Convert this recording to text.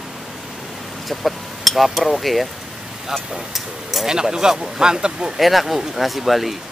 Cepet, lapar oke ya. Lapar. Enak juga, Bu, mantep, Bu. Enak, Bu, nasi Bali.